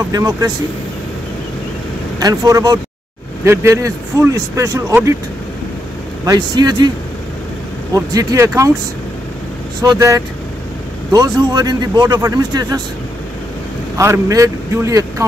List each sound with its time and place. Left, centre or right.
0.1 s speech: centre
2.1 s speech: centre
6.2 s speech: centre
7.9 s speech: centre
9.8 s speech: centre
13.9 s speech: centre